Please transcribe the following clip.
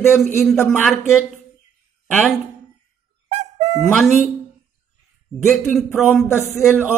Them in the market and money getting from the sale.